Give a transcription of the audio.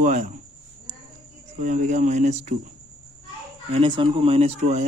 आया। सो यहाँ पे क्या -2, -1 को -2 आया।